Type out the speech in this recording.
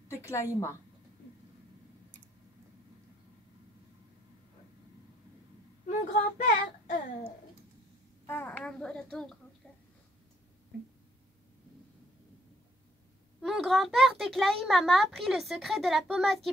Teklaïma. Mon grand-père, ton grand-père. Mon grand-père Teklaïma m'a appris le secret de la pommade qui